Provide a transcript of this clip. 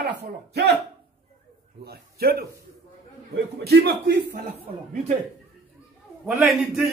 La fɔlɔ. Tiɲɛ. Tiɲɛ don. O ye kuma. K'i ma ku i fa la fɔlɔ. Bi tɛ. Walayi ni den.